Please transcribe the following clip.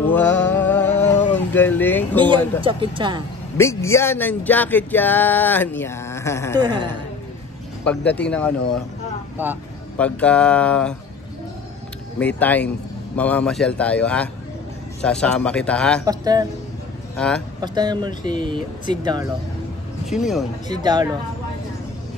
Wow, ang galing. Bigyan Jackie Chan. Bigyan ng jacket yan. Yan. Pagdating ng ano, pagka may time, mamamasyal tayo, ha? Sasama kita, ha? Basta, Ha? basta naman si Dalo. Sino yun? Si Dalo.